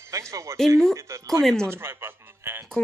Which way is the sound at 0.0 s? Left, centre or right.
Right.